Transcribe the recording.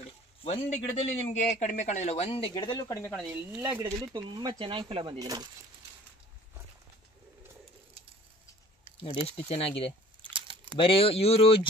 ಒಂದು ಗಿಡದಲ್ಲಿ ನಿಮ್ಗೆ ಕಡಿಮೆ ಕಾಣೋದಿಲ್ಲ, ಒಂದು ಗಿಡದಲ್ಲೂ ಕಡಿಮೆ ಕಾಣೋದಿಲ್ಲ, ಎಲ್ಲ ಗಿಡದಲ್ಲೂ ತುಂಬಾ ಚೆನ್ನಾಗಿ ಫಲ ಬಂದಿದೆ ನೋಡಿ. ನೋಡಿ ಎಷ್ಟು ಚೆನ್ನಾಗಿದೆ. ಬರೀ ಇವರು.